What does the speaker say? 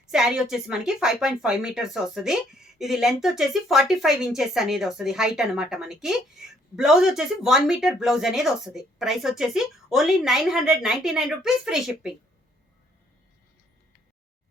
శారీ వచ్చేసి మనకి 5.5 మీటర్స్ వస్తుంది. ఇది లెంత్ వచ్చేసి 45 ఇంచెస్ అనేది వస్తుంది హైట్ అనమాట మనకి. బ్లౌజ్ వచ్చేసి 1 మీటర్ బ్లౌజ్ అనేది వస్తుంది. ప్రైస్ వచ్చేసి only ₹999, free shipping.